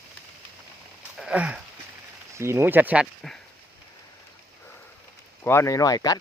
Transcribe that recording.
ขี้หนูชัดๆ ก้อนน้อยๆ กัด